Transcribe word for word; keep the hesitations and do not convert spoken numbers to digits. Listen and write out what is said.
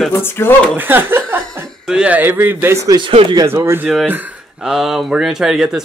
Let's go. So yeah, Avery basically showed you guys what we're doing. Um, we're gonna try to get this.